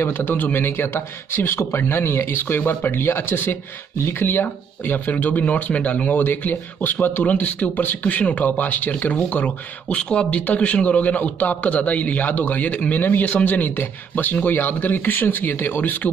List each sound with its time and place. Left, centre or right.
0.0 s a man's voice: left
9.8 s a man's voice: left